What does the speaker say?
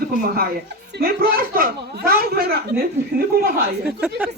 Допомагає. Ми просто завмира... Не допомагає.